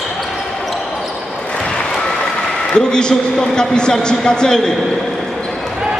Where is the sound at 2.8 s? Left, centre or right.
Centre.